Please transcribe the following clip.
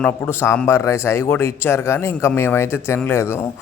ఉన్నప్పుడు సాంబార్ రైస్ అవి కూడా ఇచ్చారు, కానీ ఇంకా మేమైతే తినలేదు.